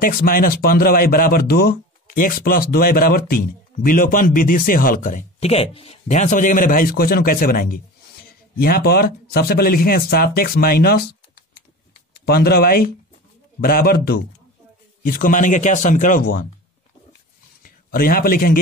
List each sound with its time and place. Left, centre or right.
0.0 s speech: left
12.3 s speech: left
17.6 s a man's voice: left